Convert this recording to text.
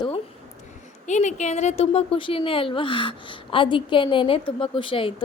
ಏನಕ್ಕೆ ಅಂದರೆ ತುಂಬ ಖುಷಿನೇ ಅಲ್ವಾ, ಅದಕ್ಕೇನೆ ತುಂಬ ಖುಷಿ ಆಯಿತು.